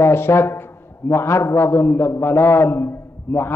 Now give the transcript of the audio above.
شك معرض للضلال.